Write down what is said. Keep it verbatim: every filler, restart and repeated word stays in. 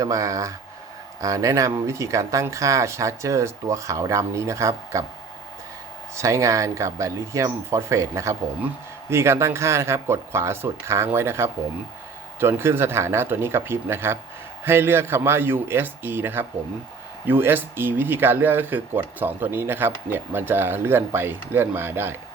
จะมา อ่าแนะนำวิธีการตั้งค่า charger ตัวขาวดำนี้นะครับ กับ ใช้งานกับแบตลิเธียมฟอสเฟตนะครับผมวิธีการตั้งค่านะครับ กดขวาสุดค้างไว้นะครับผม จนขึ้นสถานะตัวนี้กระพริบนะครับ ให้เลือกคำว่า U S E นะครับผม U S E วิธีการเลือกก็คือกด สอง ตัวนี้นะครับเนี่ยมันจะเลื่อนไปเลื่อนมาได้